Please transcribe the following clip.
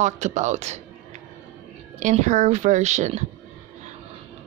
Talked about in her version.